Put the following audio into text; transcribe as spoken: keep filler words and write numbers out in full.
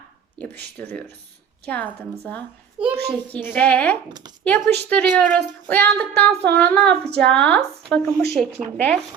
Yapıştırıyoruz. Kağıdımıza bu şekilde yapıştırıyoruz. Uyandıktan sonra ne yapacağız? Bakın bu şekilde.